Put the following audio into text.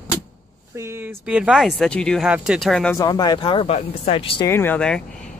Please be advised that you do have to turn those on by a power button beside your steering wheel there.